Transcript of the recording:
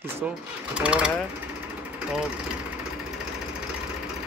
हिस्सों और है। और।